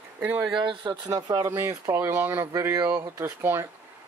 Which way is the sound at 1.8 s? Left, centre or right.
Right.